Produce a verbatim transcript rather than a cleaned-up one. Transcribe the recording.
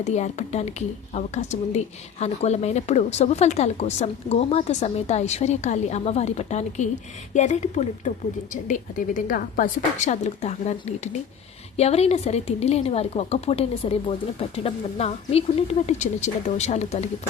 ఏర్పడటానికి అవకాశం ఉంది. అనుకూలమైనప్పుడు శుభ ఫలితాల కోసం గోమాత సమేత ఐశ్వర్యకాళి అమ్మవారి పటానికి ఎర్రటి పూలతో పూజించండి. అదేవిధంగా పశుపక్షాదులకు తాగడానికి నీటిని, ఎవరైనా సరే తిండి లేని వారికి ఒక్క పూటైనా సరే భోజనం పెట్టడం వలన మీకున్నటువంటి చిన్న చిన్న దోషాలు తొలగిపోతాయి.